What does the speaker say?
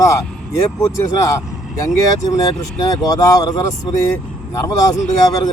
ఏ పూజ చేసినా గంగే చమునే కృష్ణే గోదావరి సరస్వతి నర్మదా సింధు కావేరి.